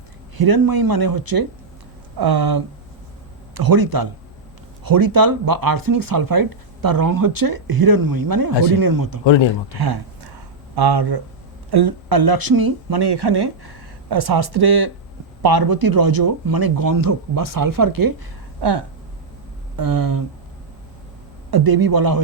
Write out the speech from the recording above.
হিরণ্ময়ী মানে হচ্ছে হরিতাল, হরিতাল বা আর্সেনিক সালফাইড, তার রং হচ্ছে হিরণ্ময়ী, মানে হরিণের মতো। হরিণের মতো। হ্যাঁ। আর লক্ষ্মী মানে এখানে শাস্ত্রে পার্বতীর রজ মানে গন্ধক বা সালফারকে দেবী বলা হয়েছে।